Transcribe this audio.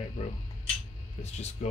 Right, bro. Let's just go.